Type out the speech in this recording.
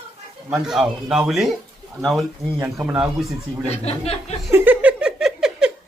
మంచి నవ్వులి నవ్వులి. నీ ఎంకమ్మ నాకు పూసింది శివుడు అంటే.